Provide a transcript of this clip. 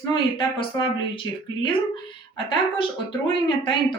Та послаблюючих клізм, а також отруєння та